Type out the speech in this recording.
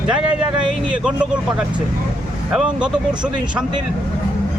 জায়গায় জায়গায় এই নিয়ে গণ্ডগোল পাকাচ্ছে। এবং গত পরশুদিন শান্তির